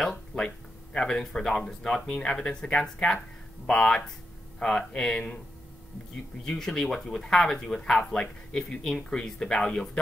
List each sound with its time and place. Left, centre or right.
0.3 s speech: centre
6.4 s speech: centre